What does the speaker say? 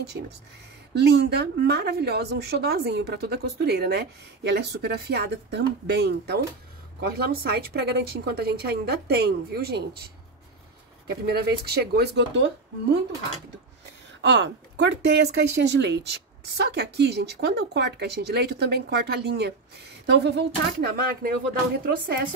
Centímetros. Linda, maravilhosa, um xodozinho pra toda costureira, né? E ela é super afiada também, então corre lá no site pra garantir enquanto a gente ainda tem, viu, gente? Porque a primeira vez que chegou, esgotou muito rápido. Ó, cortei as caixinhas de leite. Só que aqui, gente, quando eu corto caixinha de leite, eu também corto a linha. Então, eu vou voltar aqui na máquina e eu vou dar um retrocesso.